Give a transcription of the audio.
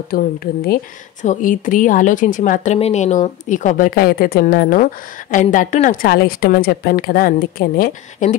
అవుతూ ఉంటుంది. సో ఈ 3 ఆలోచించి మాత్రమే నేను ఈ కొబ్బరికాయ అయితే తిన్నాను. అండ్ that నాకు చాలా ఇష్టం అని చెప్పాను కదా, అందుకనే.